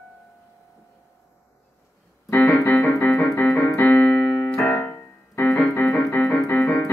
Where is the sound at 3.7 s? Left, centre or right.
Left.